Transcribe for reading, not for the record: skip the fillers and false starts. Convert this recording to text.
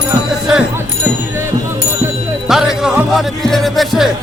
বাংলাদেশে তারেক রহমান বীরের বেশে।